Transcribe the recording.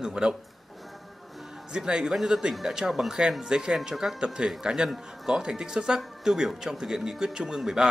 Ngừng hoạt động. Dịp này, Ủy ban nhân dân tỉnh đã trao bằng khen, giấy khen cho các tập thể cá nhân có thành tích xuất sắc, tiêu biểu trong thực hiện nghị quyết Trung ương 13.